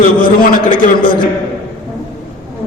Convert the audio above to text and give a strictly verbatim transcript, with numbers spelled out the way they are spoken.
வருமானம் கிடைக்க வேண்டும்.